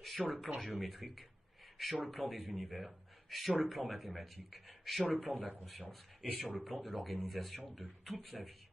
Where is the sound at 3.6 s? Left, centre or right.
Centre.